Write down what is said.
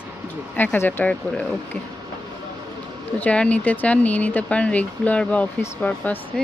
1000 টাকা করে। ওকে, তো যারা নিতে চান নিয়ে নিতে পারেন রেগুলার বা অফিস পারপাসে।